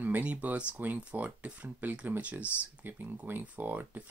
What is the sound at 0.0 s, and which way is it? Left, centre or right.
Speech, right.